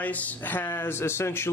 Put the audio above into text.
Device has essentially